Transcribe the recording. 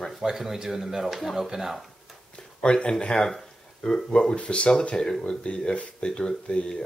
Why couldn't we do in the middle and open out? And have, what would facilitate it would be if they do it the